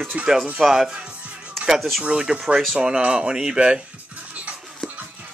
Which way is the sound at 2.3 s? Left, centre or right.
Right.